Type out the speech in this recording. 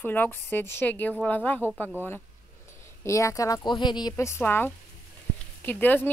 Fui logo cedo, cheguei, eu vou lavar roupa agora. E é aquela correria, pessoal. Que Deus me